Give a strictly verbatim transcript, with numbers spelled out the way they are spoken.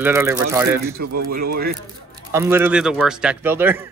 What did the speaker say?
Literally retarded. I'm literally the worst deck builder.